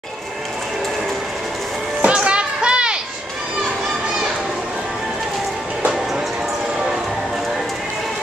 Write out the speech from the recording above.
Go, Rox, push!